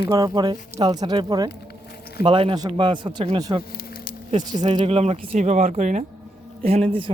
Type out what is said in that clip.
করার পরে ডাল ছাঁটার পরে বালাইনাশক বা ছত্রাকনাশক, পেস্টিসাইড এগুলো আমরা কিছুই ব্যবহার করি না। এখানে দিছি।